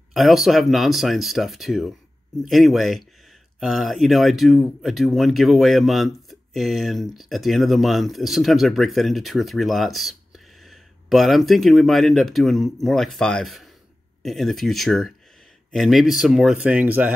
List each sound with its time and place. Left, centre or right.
0.1 s speech: centre